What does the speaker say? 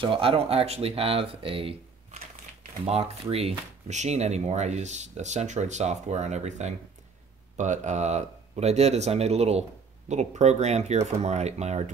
So I don't actually have a Mach 3 machine anymore. I use the Centroid software on everything. But what I did is I made a little program here for my